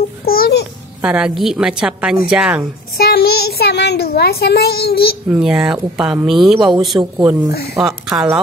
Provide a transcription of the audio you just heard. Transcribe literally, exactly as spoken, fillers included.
Sukun. Paragi maca panjang. Sami sama dua sama inggi. Ya, upami wawu sukun. Kalau.